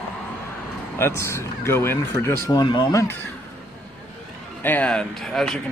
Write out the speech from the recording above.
Let's go in for just one moment. And as you can